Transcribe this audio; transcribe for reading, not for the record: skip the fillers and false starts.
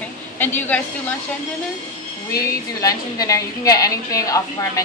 And do you guys do lunch and dinner? We do lunch and dinner. You can get anything off of our menu.